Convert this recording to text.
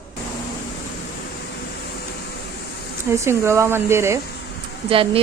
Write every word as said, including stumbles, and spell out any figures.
हे शिंगरोबा मंदिर आहे, ज्यांनी.